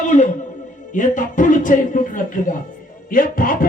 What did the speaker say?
ఏ తప్పులు చేయకుంటున్నట్లుగా, ఏ పాప.